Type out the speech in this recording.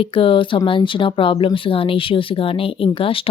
సంబంధించిన ప్రాబ్లమ్స్ కానీ, ఇష్యూస్ కానీ, ఇంకా.